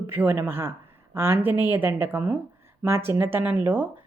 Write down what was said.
భ్యో నమః. ఆంజనేయ దండకము మా చిన్నతనంలో.